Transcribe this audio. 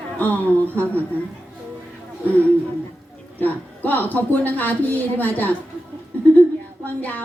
อ๋อค่ะค่ะค่ะ จ้ะก็ขอบคุณนะคะพี่ที่มาจาก วังยาว